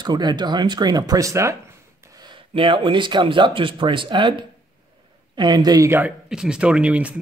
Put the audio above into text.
It's called Add to Homescreen. I press that. Now, when this comes up, just press Add, and there you go. It's installed a new